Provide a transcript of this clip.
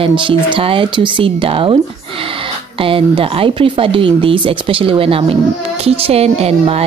And she's tired to sit down. And I prefer doing this, especially when I'm in kitchen and my